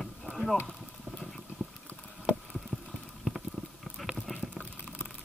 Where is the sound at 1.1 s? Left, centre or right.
Centre.